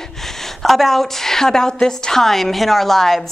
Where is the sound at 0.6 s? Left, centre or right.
Centre.